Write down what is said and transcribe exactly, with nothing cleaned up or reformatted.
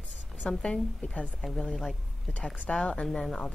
Something because I really like the textile, and then I'll